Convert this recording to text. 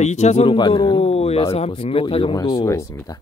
2차선 도로에서 한 100m 정도 있습니다.